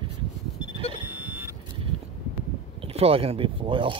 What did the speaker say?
It's probably going to be foil.